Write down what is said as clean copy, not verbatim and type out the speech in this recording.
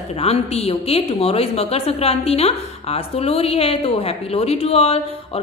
Sankranti. Okay, tomorrow is Makar Sankranti ना, आज तो लोहड़ी है, तो happy Lohri to all. और